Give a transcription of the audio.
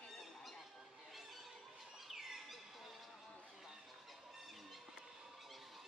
嗯。